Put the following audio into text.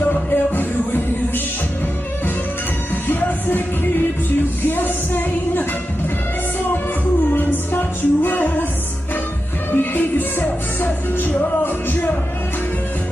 Every wish. Yes, it keeps you guessing. So cool and statuesque. Behave yourself, says Georgia.